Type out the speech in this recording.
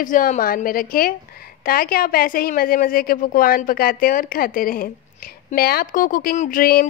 अमान में रखे ताकि आप ऐसे ही मज़े मज़े के पकवान पकाते और खाते रहें। मैं आपको कुकिंग ड्रीम।